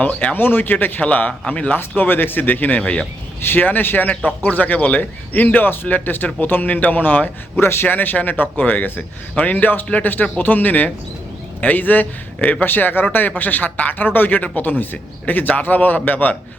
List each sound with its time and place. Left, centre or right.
0.0 s speech: left
0.3 s speech: left
1.0 s speech: left
2.0 s speech: left